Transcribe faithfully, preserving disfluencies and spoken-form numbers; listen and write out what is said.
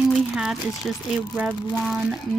We have is just a Revlon.